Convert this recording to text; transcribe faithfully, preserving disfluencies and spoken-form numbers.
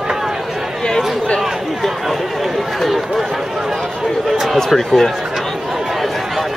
Yeah, he's in fifth. That's pretty cool.